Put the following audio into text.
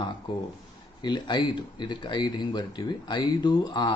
4, ಇಲ್ಲಿ 5, ಇದಕ್ಕೆ 5 ಹಿಂಗೆ ಬರ್ತೀವಿ. 5 6.